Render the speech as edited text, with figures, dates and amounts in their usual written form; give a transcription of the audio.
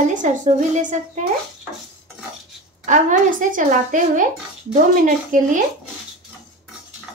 वाली सरसों भी ले सकते हैं। अब हम इसे चलाते हुए 2 मिनट के लिए।